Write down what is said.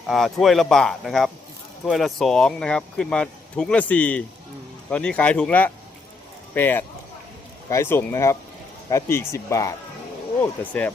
ถ้วยละบาทนะครับ ถ้วยละ 2 นะครับ ขึ้นมาถุงละ 4 ตอนนี้ขายถุงละ 8 ขายส่งนะครับ ขายปลีก 10 บาท โอ้ แต่แซ่บ